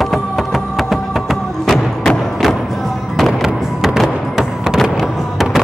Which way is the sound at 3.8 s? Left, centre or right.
Centre.